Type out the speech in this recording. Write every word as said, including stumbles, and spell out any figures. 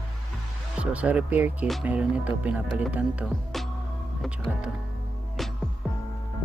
So sa repair kit, meron ito, pinapalitan to at saka to. Ayan.